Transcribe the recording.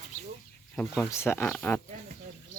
ทำความสะอาด